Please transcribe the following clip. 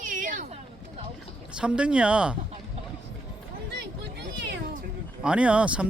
3등이야. 3등이 꼴등이에요. 아니야. 3.